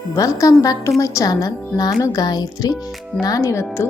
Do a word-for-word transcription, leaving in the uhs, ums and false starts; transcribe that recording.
Welcome back to my channel. ನಾನು ಗಾಯತ್ರಿ. ನಾನಿವತ್ತು.